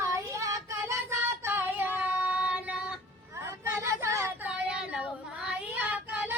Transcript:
आई अकल जातायाना, अकल जातायाना, माई अकल.